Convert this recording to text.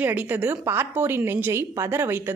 அடித்தது பார்ப்போரின் நெஞ்சை பதற வைத்தது.